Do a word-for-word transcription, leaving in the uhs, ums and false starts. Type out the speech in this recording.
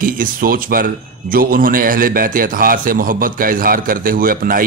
की इस सोच पर जो उन्होंने अहले बैत अतहार से मोहब्बत का इजहार करते हुए अपनाई।